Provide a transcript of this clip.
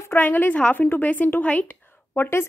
Triangle is half into base into height. What is